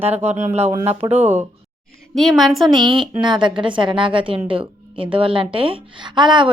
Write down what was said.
గందరగోళంలో ఉన్నప్పుడు నీ మనసుని నా దగ్గర శరణాగతి ఉండు. ఎందువల్లంటే అలా.